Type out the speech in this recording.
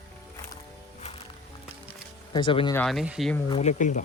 Guys, അപ്പം ഞാൻ ഈ മൂലക്കിലിടാം.